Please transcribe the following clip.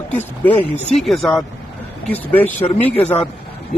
किस बेहिस्सी के साथ, किस बेशर्मी के साथ।